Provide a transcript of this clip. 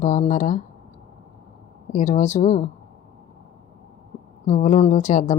బాగున్నారా? ఈరోజు నువ్వుల ఉండలు చేద్దాం.